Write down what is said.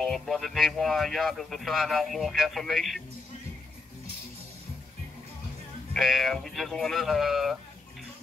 Or Brother Davon Yonkers to find out more information. And we just want to